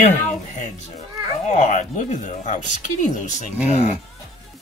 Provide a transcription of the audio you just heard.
Alien heads are odd. Look at how skinny those things are.